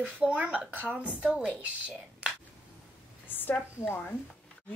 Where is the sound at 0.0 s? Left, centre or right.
Right.